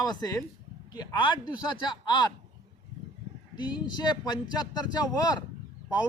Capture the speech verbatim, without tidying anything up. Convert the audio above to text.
असेल की आठ दिवसाच्या आत तीनशे पंच्याहत्तरच्या वर.